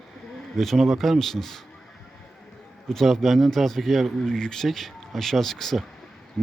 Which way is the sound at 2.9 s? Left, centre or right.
Centre.